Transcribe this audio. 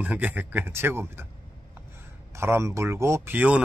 있는 게 그냥 최고입니다. 바람 불고 비 오는.